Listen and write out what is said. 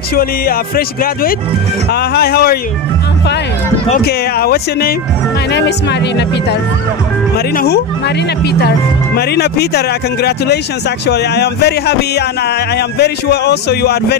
Actually, a fresh graduate. Hi, how are you? I'm fine. Okay, what's your name? My name is Marina Peter. Marina who? Marina Peter. Marina Peter, congratulations actually. I am very happy and I am very sure also you are very